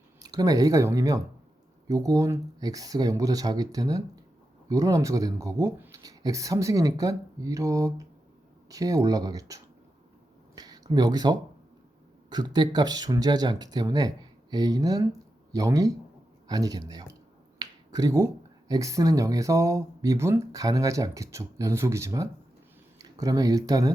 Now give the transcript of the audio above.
그러면 a가 0이면 요건 x가 0보다 작을 때는 요런 함수가 되는 거고 x 3승이니까 이렇게 올라가겠죠. 그럼 여기서 극대값이 존재하지 않기 때문에 a는 0이 아니겠네요. 그리고 x는 0에서 미분 가능하지 않겠죠. 연속이지만. 그러면 일단은